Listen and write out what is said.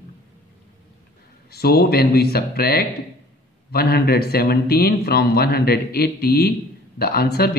So when we subtract 117 from 180, the answer